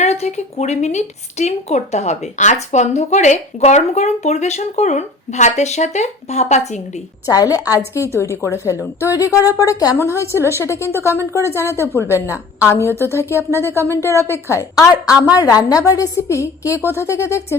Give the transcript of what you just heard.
15 থেকে 20 minute steam করতে হবে। আঁচ বন্ধ করে গরম গরম পরিবেশন করুন ভাতের সাথে ভাপা চিংড়ি। চাইলে আজকেই তৈরি করে ফেলুন। তৈরি করার পরে কেমন হয়েছিল সেটা কিন্তু কমেন্ট করে জানাতে ভুলবেন না। আমিও তো থাকি আপনাদের কমেন্টের অপেক্ষায়। আর আমার রান্না বা রেসিপি কে কোথা থেকে দেখছেন।